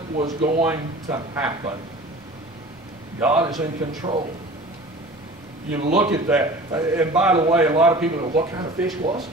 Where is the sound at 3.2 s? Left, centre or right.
Centre.